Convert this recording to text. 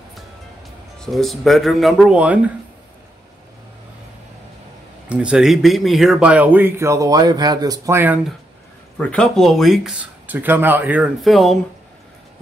So this is bedroom number one. And he said he beat me here by a week, although I have had this planned for a couple of weeks to come out here and film.